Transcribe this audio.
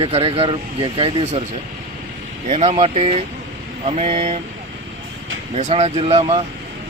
ખરેખર ગેરકાયદેસર છે. એના માટે અમે મહેસાણા જિલ્લામાં.